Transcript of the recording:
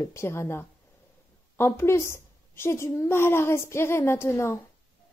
Le piranha. En plus, j'ai du mal à respirer maintenant.